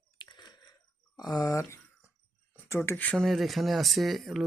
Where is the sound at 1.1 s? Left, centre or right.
Left.